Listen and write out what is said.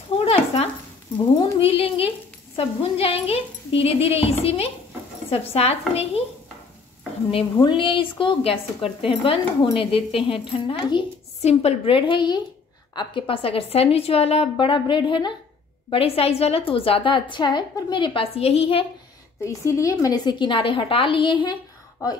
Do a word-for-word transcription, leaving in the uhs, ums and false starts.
थोड़ा सा भून भी लेंगे, सब भून जाएंगे धीरे धीरे इसी में, सब साथ में ही हमने भून लिया इसको। गैस को करते हैं बंद, होने देते हैं ठंडा। ये सिंपल ब्रेड है ये। आपके पास अगर सैंडविच वाला बड़ा ब्रेड है ना, बड़े साइज़ वाला, तो वो ज़्यादा अच्छा है, पर मेरे पास यही है तो इसीलिए मैंने इसे किनारे हटा लिए हैं। और।